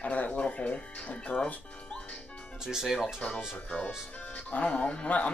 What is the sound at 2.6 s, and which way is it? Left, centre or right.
Speech, centre.